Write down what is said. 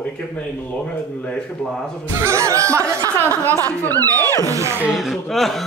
Ik heb mij mijn longen uit mijn lijf geblazen. Maar is dat een verrassing voor mij?